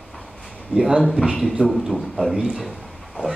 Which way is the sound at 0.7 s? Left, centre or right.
Centre.